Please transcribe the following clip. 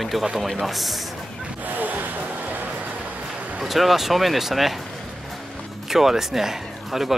イントかと思います。こちらが正面でしたね。今日はですね、はるば